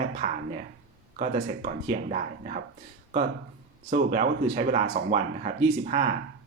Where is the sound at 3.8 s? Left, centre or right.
Right.